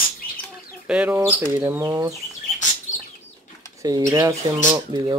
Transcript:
Pero seguiré haciendo videos.